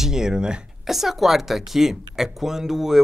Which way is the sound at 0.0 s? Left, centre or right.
Centre.